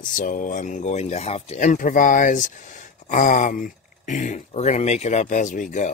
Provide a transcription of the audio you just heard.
So I'm going to have to improvise. We're going to make it up as we go.